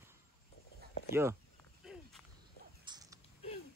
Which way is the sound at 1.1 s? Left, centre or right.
Centre.